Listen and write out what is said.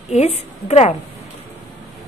is gram.